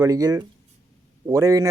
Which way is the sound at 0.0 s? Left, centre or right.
Centre.